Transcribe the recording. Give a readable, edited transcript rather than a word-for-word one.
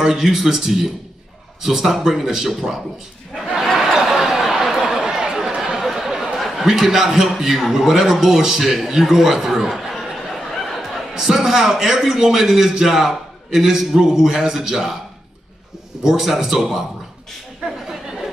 Are useless to you. So stop bringing us your problems. We cannot help you with whatever bullshit you're going through. Somehow, every woman in this job, in this room who has a job, works at a soap opera.